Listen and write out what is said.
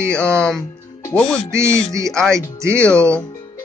What would be the ideal?